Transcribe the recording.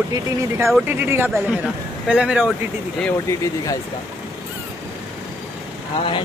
OTT नहीं दिखा, OTT दिखा पहले मेरा OTT दिखा। ये OTT दिखा इसका। हाँ।